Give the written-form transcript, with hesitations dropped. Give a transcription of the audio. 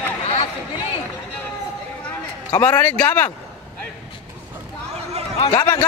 Come on, Ranit, ගාපන්. ගාපන්.